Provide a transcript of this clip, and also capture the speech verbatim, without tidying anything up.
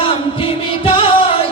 নামটি মিটাই।